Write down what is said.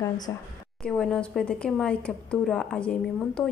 Venganza. Que bueno, después de que Mike captura a Jamie Montoya,